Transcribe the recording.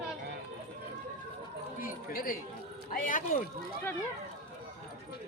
এখন।